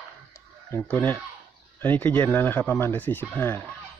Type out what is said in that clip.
อย่างตัวเนี้ย อันนี้คือเย็นแล้วนะครับ ประมาณเหลือ45